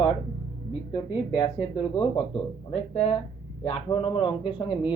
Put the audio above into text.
বৃত্তটির ব্যাসের দৈর্ঘ্য কত? অনেকটা এই 18 নম্বর অঙ্কের সঙ্গে মিল।